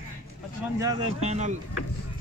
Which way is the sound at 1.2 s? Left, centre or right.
Centre.